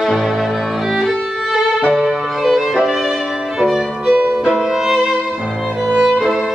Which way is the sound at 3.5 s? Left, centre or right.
Centre.